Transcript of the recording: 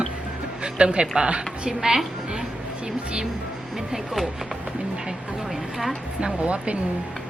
เติมไข่ปลา ชิมไหมเนี่ยชิมชิมเมนไทโกะ เป็นไทย อร่อยนะคะ นางบอกว่าเป็น